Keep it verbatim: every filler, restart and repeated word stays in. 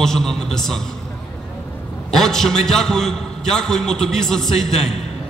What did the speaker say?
Боже на небесах. Отче, ми дякуємо, дякуємо Тобі за цей день.